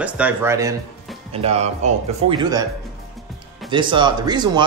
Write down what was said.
Let's dive right in. And oh, before we do that, this the reason why